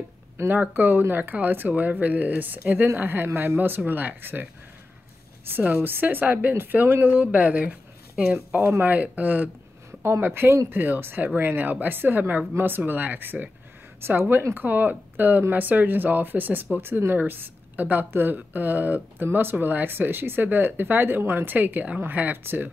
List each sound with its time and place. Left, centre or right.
0.5 s speech: right
5.9 s speech: right
8.5 s speech: right
10.0 s speech: right
14.0 s speech: right
14.5 s speech: right